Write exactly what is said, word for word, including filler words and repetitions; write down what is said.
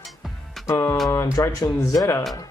Uh, Drytron Zeta.